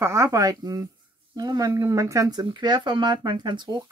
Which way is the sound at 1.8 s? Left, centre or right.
Right.